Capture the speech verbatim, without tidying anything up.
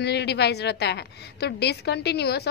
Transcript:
Device रहता है। तो डिसकंटिन्यूअस।